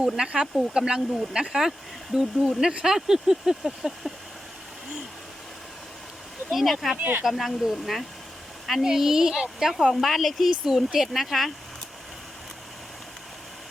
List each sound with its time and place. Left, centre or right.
0.2 s speech: centre
6.5 s speech: centre
7.0 s speech: right
7.3 s speech: centre